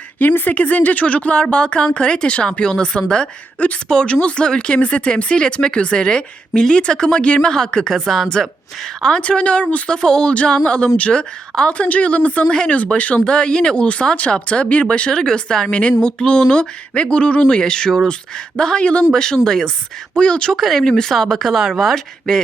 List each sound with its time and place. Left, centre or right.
0.2 s speech: left
3.6 s speech: left
4.0 s speech: left
7.9 s speech: centre
9.2 s speech: left
12.5 s speech: left
14.4 s speech: left
17.6 s speech: centre
20.5 s speech: centre
22.3 s speech: centre